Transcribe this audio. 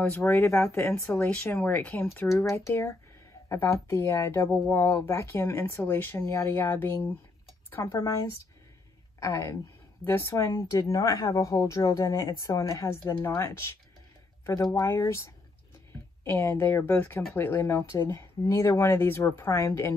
I was worried about the insulation where it came through right there, about the double wall vacuum insulation, yada yada, being compromised. This one did not have a hole drilled in it. It's the one that has the notch for the wires, and they are both completely melted. Neither one of these were primed and